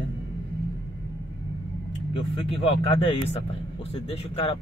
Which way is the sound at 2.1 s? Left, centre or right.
Left.